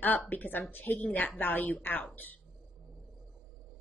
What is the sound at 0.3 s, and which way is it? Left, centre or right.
A woman's voice, left.